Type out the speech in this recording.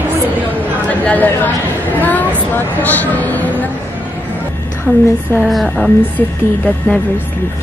Sino yung mga naglalaro ng slot machine. Ito kami sa city that never sleeps.